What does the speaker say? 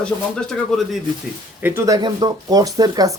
650 টাকা করে দিয়ে দিচ্ছি। একটু দেখেন তো কটসের কাজ।